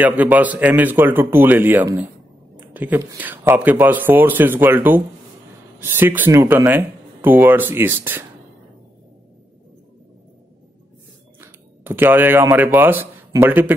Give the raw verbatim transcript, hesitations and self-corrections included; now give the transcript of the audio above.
आपके पास m is equal to two ले लिया हमने, ठीक है। आपके पास force is equal to six newton है टूवर्ड्स ईस्ट, तो क्या आ जाएगा हमारे पास मल्टीप्लिकेशन।